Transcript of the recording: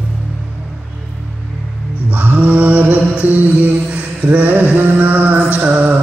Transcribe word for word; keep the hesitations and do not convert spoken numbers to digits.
भारत ये रहना।